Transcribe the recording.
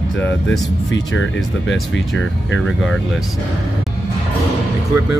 This feature is the best feature irregardless. Equipment.